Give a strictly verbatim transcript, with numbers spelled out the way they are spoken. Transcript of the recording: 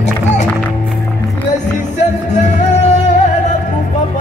Que si se entera tu papá.